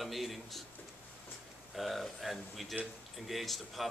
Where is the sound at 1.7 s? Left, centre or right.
Centre.